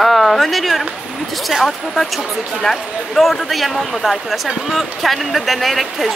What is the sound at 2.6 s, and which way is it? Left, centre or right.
Speech, centre.